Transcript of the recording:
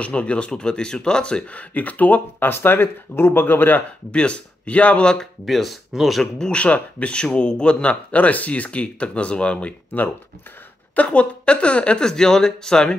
Ноги растут в этой ситуации и кто оставит, грубо говоря, без яблок, без ножек Буша, без чего угодно российский так называемый народ. Так вот, это сделали сами.